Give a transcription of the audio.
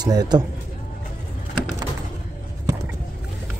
Na ito.